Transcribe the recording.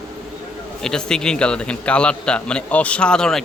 এটা sea green colour, দেখেন কালারটা মানে অসাধারণ।